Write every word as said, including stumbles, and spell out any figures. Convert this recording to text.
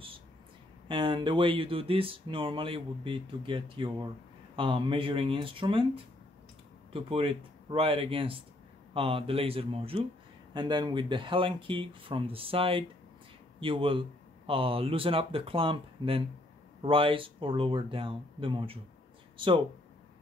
And the way you do this normally would be to get your uh, measuring instrument, to put it right against uh, the laser module, and then with the Allen key from the side you will uh, loosen up the clamp and then rise or lower down the module. So.